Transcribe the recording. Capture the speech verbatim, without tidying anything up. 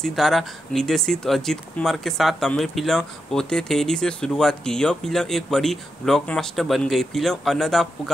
द्वारा निर्देशित अजीत कुमार के साथ तमिल फिल्म ओते थेरी से शुरुआत की। यह फिल्म एक बड़ी ब्लॉकबस्टर बन गई। फिल्म अनदा।